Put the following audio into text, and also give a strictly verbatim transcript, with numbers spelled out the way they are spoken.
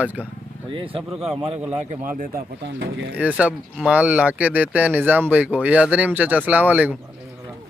आज का। और ये सब का हमारे को ला के माल देता, पठान लोग। ये सब माल ला के देते हैं निज़ाम भाई को। ये अदरीम चाचा, अस्सलाम वालेकुम।